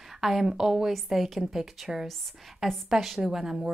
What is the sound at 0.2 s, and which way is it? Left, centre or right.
A woman's voice, centre.